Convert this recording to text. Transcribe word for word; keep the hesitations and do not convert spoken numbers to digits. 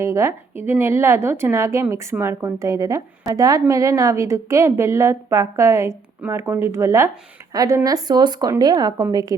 ಈಗ ಇದನ್ನೆಲ್ಲ ಅದು ಚೆನ್ನಾಗೇ ಮಿಕ್ಸ್ ಮಾಡ್ಕೊತಾ ಇದ್ದಾರೆ. ಅದಾದಮೇಲೆ ನಾವು ಇದಕ್ಕೆ ಬೆಲ್ಲದ ಪಾಕ ಮಾಡ್ಕೊಂಡಿದ್ವಲ್ಲ, ಅದನ್ನು ಸೋಸ್ಕೊಂಡು ಹಾಕೊಬೇಕು.